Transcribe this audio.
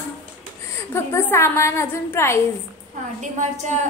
फक्त सामान अजून प्राइस. हा, डीमार्टच्या.